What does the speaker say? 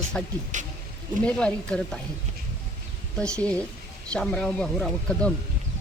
साठी उमेदवारी करत आहेत. तसेच शामराव भाऊराव कदम.